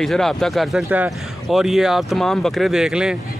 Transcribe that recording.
इसे राब्ता कर सकता है। और ये आप तमाम बकरे देख लें।